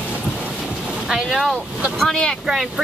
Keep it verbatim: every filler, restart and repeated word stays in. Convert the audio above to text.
I know, the Pontiac Grand Prix.